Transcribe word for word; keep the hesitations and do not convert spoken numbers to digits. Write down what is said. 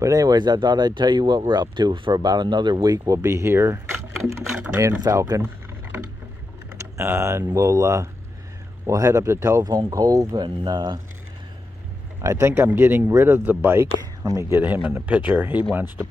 But anyways, I thought I'd tell you what we're up to. For about another week, we'll be here, me and Falcon, uh, and we'll uh, we'll head up to Telephone Cove, and uh, I think I'm getting rid of the bike. Let me get him in the picture. He wants to